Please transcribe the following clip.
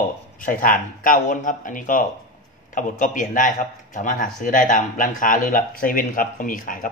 ใส่ถ่าน 9 โวลต์ครับ อันนี้ก็ ถ้าหมดก็เปลี่ยนได้ครับ สามารถหาซื้อได้ตามร้านค้าหรือเซเว่นครับก็มีขายครับ